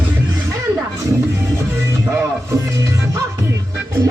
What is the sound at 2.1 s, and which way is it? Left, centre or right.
Music, right.